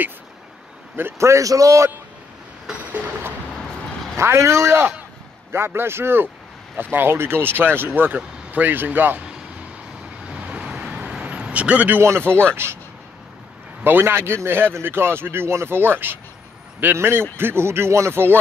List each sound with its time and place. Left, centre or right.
1.1 s a man's voice: right
2.7 s a sound: right
4.2 s speech: right
10.2 s vehicle: centre
12.6 s speech: right
13.8 s speech: right